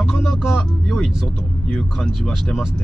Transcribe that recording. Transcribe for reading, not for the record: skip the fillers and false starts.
なかなか良いぞという感じはしてますね。